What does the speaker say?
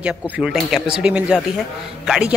की आपको fuel tank capacity मिल जाती है। गाड़ी के।